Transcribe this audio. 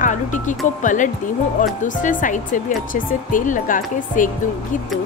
आलू टिक्की को पलट दी हूँ और दूसरे साइड से भी अच्छे से तेल लगा के सेक दूंगी 2।